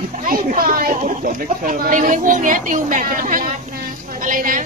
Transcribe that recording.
ไอ้ปอย จดเลคเชอร์ ติวไอ้พวกเนี้ยติวแบบจนกระทั่ง อะไรนะ